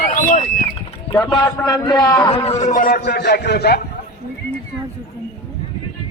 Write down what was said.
शाबास नंद्या. मला वाटतं जॅकी होता.